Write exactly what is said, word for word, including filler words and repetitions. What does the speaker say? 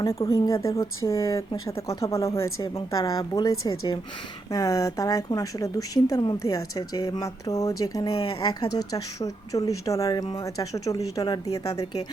অনেক রোহিঙ্গাদের হচ্ছে সাথে কথা বলা হয়েছে এবং তারা বলেছে যে তারা এখন আসলে দুশ্চিন্তার মধ্যে আছে যে মাত্র যেখানে এক হাজার চারশো চল্লিশ ডলার চারশো চল্লিশ ডলার দিয়ে তাদেরকে।